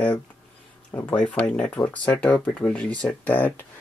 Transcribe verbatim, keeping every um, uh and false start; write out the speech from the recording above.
Have a Wi-Fi network setup, it will reset that.